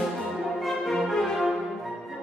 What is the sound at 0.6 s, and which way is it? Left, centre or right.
Music, centre.